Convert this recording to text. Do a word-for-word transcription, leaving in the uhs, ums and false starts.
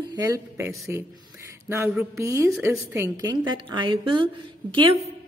Help Paise. Now rupees is thinking that I will give